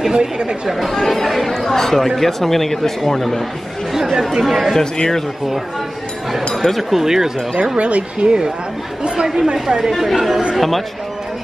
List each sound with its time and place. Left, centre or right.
0.1 s speech: right
0.8 s speech: centre
3.9 s speech: centre
4.9 s speech: centre
6.5 s speech: centre
6.8 s speech: centre
7.6 s speech: right
9.0 s speech: right
9.9 s speech: centre